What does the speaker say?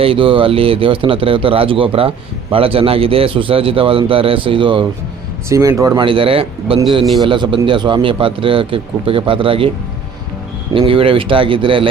ಇದು ಅಲ್ಲಿ ದೇವಸ್ಥಾನ ಹತ್ರ ಇರುತ್ತೆ ರಾಜಗೋಪುರ, ಭಾಳ ಚೆನ್ನಾಗಿದೆ. ಸುಸಜ್ಜಿತವಾದಂಥ ರೇಸ್ ಇದು ಸಿಮೆಂಟ್ ರೋಡ್ ಮಾಡಿದ್ದಾರೆ. ಬಂದು ನೀವೆಲ್ಲ ಬಂದು ಆ ಸ್ವಾಮಿಯ ಪಾತ್ರಕ್ಕೆ ಕೃಪೆಗೆ ಪಾತ್ರರಾಗಿ. ನಿಮಗೆ ವಿಡಿಯೋ ಇಷ್ಟ ಆಗಿದ್ದರೆ.